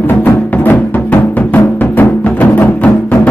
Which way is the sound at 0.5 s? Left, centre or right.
Left.